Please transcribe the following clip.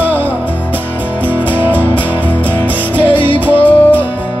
Chtějí po.